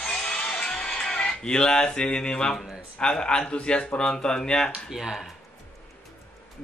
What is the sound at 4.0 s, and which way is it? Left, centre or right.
Speech, centre.